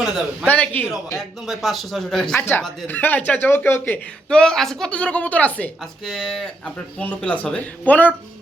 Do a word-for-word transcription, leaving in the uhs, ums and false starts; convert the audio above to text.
তাই নাকি? একদম ভাই, পাঁচশো ছয়শো টাকা আচ্ছা বাদ দিয়ে দিন। আচ্ছা আচ্ছা ওকে ওকে। তো আজকে কত জোড়া কবুতর আছে? আজকে আপনার পনেরো প্লাস হবে। পনেরো।